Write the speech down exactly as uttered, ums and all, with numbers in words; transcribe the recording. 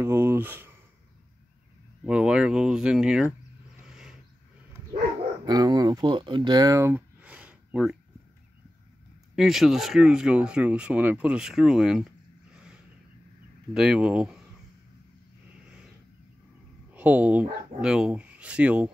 Goes where the wire goes in here, and I'm gonna put a dab where each of the screws go through, so when I put a screw in, they will hold, they'll seal.